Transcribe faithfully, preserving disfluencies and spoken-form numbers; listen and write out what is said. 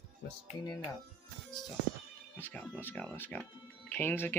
We're speeding up. So, let's go, let's go, let's go. Cane's again.